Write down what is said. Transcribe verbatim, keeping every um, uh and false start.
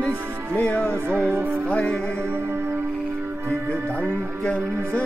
Nicht mehr so frei. Die Gedanken sind.